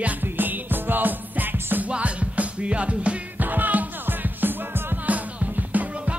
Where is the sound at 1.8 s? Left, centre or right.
Right.